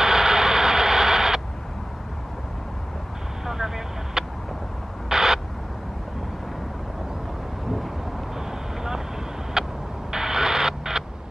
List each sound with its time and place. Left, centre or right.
0.0 s radio: centre
3.4 s vehicle: centre
5.1 s owl: centre
8.5 s vehicle: centre
10.1 s a sound: centre